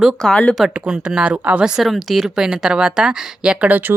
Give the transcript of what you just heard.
కాళ్ళు పట్టుకుంటున్నారు. అవసరం తీరిపోయిన తర్వాత ఎక్కడో.